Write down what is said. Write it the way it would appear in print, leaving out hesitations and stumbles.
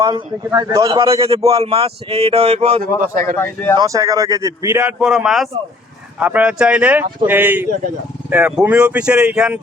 10-12 KG বোয়াল মাছ, এইটা হইব 10-11 কেজি, বিরাট বড় মাছ। আপনারা চাইলে এই ভূমি অফিসের এইখান।